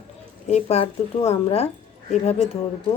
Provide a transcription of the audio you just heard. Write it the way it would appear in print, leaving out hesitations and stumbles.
এই পার্ট দুটো আমরা এভাবে ধরবো।